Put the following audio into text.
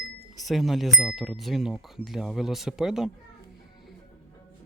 Сигналізатор дзвінок для велосипеда.